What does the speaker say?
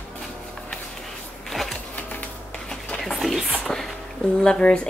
Because these Lovers